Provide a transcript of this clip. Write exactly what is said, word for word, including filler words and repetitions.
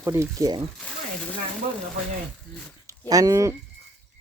พอดีแกง ไม่ดูนางเบิ้งแล้วพ่อใหญ่ อัน